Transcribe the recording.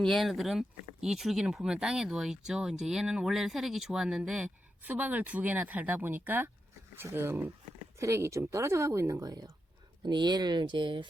얘네들은 이 줄기는 보면 땅에 누워 있죠. 이제 얘는 원래 세력이 좋았는데 수박을 두 개나 달다 보니까 지금 세력이 좀 떨어져 가고 있는 거예요. 근데 얘를 이제